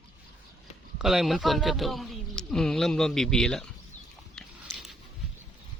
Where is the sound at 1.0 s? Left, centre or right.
Centre.